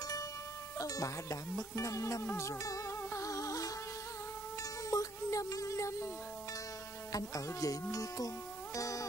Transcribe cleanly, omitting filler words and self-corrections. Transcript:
Bà đã mất 5 năm rồi. Mất 5 năm. Anh ở vậy nuôi con.